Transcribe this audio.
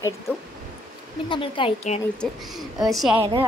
എടുത്തു. പിന്നെ നമ്മൾ കഴിക്കാനായിട്ട് ഷേന.